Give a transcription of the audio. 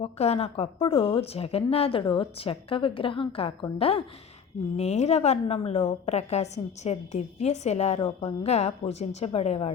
ఒకానొకప్పుడు జగన్నాథుడు చెక్క విగ్రహం కాకుండా నీలవర్ణంలో ప్రకాశించే దివ్య శిలారూపంగా పూజించబడేవాడు.